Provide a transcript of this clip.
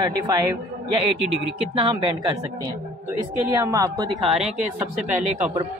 35 या 80 डिग्री कितना हम बेंड कर सकते हैं। तो इसके लिए हम आपको दिखा रहे हैं कि सबसे पहले कॉपर।